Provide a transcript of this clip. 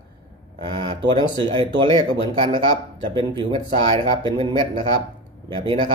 ตัวหนังสือไอตัวเลขก็เหมือนกันนะครับ จะเป็นผิวเม็ดทรายนะครับ เป็นเม็ดๆนะครับ แบบนี้นะครับ